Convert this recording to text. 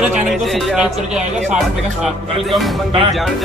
Channel को subscribe करके आएगा 60 रुपए का start. Welcome back.